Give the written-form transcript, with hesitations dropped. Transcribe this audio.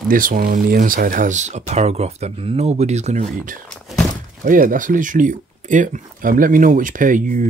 This one on the inside has a paragraph that nobody's gonna read. Oh yeah, that's literally it. Let me know which pair you